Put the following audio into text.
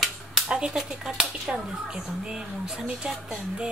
揚げたて買ってきたんですけどね、もう冷めちゃったんで。